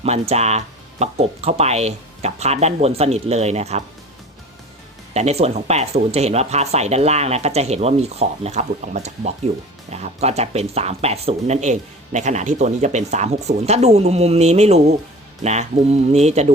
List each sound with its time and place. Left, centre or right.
0.0 s speech: right
5.1 s speech: right